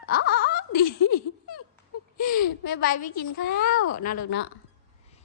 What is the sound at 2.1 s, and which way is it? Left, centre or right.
A woman's voice, left.